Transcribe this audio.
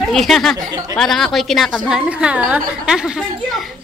Yeah, parang ako'y kinakabahan.